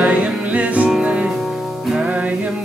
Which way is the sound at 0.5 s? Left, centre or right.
Right.